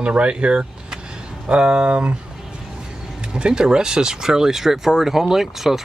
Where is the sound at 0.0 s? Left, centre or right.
Right.